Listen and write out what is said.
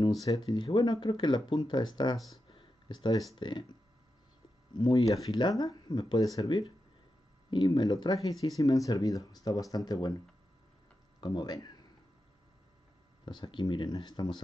Un set y dije, bueno, creo que la punta está muy afilada, me puede servir. Y me lo traje y sí, sí me han servido, está bastante bueno, como ven. Entonces aquí miren, estamos.